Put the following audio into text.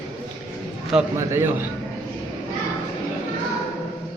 તપ માતા જો.